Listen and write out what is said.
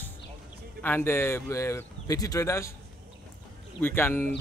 And petty traders, we can.